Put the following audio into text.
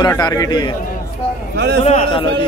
Target ये। चलो जी।